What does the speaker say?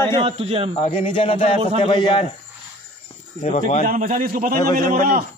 तुझे हम आगे नहीं जाना था यार सत्या भाई यार। हे भगवान, जान बचा ली, इसको पता नहीं लगा।